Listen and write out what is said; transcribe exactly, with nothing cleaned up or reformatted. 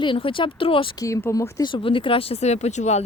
Блін, хоча б трошки їм допомогти, щоб вони краще себе почували.